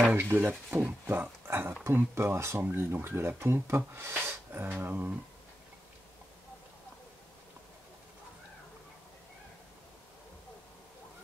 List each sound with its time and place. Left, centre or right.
0.1 s speech: right
1.9 s speech: right